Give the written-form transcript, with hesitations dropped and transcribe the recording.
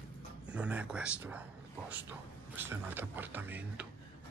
Non è questo il posto, questo è un altro appartamento.